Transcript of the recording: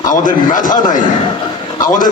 আমাদের মেধা নাই, আমাদের।